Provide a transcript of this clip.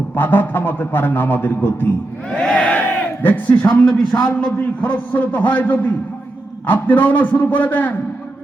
বাধা থামাতে পারে না আমাদের গতি। দেখছি সামনে বিশাল নদী, খরস্রোত হয় যদি, আপনি রওনা শুরু করে দেন।